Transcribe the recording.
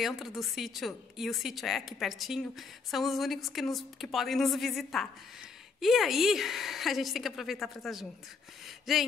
Dentro do sítio, e o sítio é aqui pertinho, são os únicos que podem nos visitar. E aí, a gente tem que aproveitar para estar junto. Gente,